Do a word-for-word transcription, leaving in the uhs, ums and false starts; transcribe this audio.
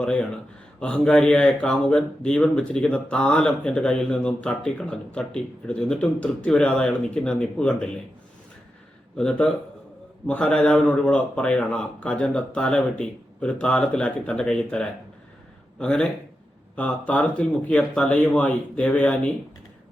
പറയുകയാണ്, അഹങ്കാരിയായ കാമുകൻ ദീപൻ വെച്ചിരിക്കുന്ന താലം എന്റെ കയ്യിൽ നിന്നും തട്ടിക്കളഞ്ഞു, തട്ടി എടുത്തു. എന്നിട്ടും തൃപ്തി വരാതെ അയാൾ നിൽക്കുന്ന നിപ്പ് കണ്ടില്ലേ? എന്നിട്ട് മഹാരാജാവിനോട് ഇവിടെ പറയുകയാണ്, ആ കചന്റെ തല വെട്ടി ഒരു താലത്തിലാക്കി തന്റെ കയ്യിൽ തരാൻ. അങ്ങനെ ആ താലത്തിൽ മുക്കിയ തലയുമായി ദേവയാനി.